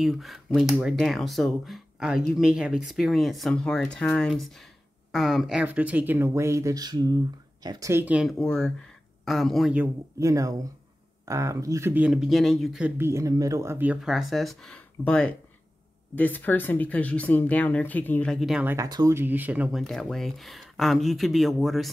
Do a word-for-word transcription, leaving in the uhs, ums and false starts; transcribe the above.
You when you are down. So uh, you may have experienced some hard times um, after taking the way that you have taken, or um, on your, you know, um, you could be in the beginning, you could be in the middle of your process, but this person, because you seem down, they're kicking you like you're down. Like I told you, you shouldn't have went that way. Um, you could be a water